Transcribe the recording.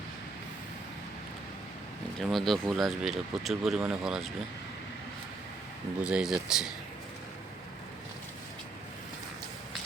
এটার মধ্যে ফুল আসবে, এটা প্রচুর পরিমাণে ফল আসবে, বোঝাই যাচ্ছে।